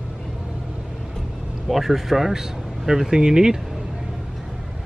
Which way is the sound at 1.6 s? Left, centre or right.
Centre.